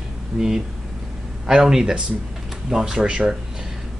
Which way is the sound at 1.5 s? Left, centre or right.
Centre.